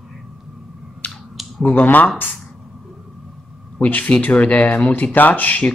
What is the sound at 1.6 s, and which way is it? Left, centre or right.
Speech, left.